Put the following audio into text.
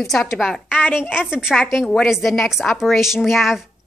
We've talked about adding and subtracting. What is the next operation we have?